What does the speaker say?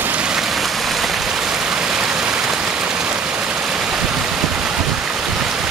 (no speech)